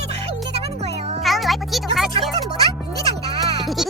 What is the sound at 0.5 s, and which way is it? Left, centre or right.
Music, right.